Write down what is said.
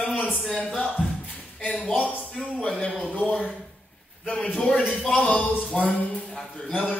Someone stands up and walks through a narrow door. The majority follows one after another.